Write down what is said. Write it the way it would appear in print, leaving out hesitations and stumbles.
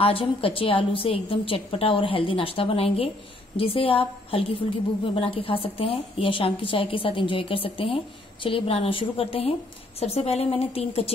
आज हम कच्चे आलू से एकदम चटपटा और हेल्दी नाश्ता बनाएंगे, जिसे आप हल्की फुल्की भूख में बना के खा सकते हैं या शाम की चाय के साथ एंजॉय कर सकते हैं। चलिए बनाना शुरू करते हैं। सबसे पहले मैंने 3 कच्चे